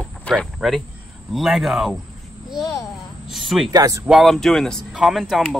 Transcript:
Great, ready? Lego. Yeah. Sweet. Guys, while I'm doing this, comment down